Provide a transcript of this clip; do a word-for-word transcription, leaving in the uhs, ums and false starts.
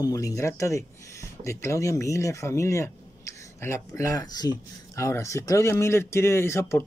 Como la ingrata de, de Claudia Miller, familia. A la, la, sí. Ahora, si Claudia Miller quiere esa oportunidad,